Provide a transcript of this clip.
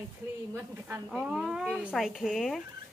คลีเหมือนกัน อ๋อ ใส่เค